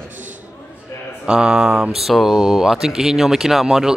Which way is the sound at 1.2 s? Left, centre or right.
Centre.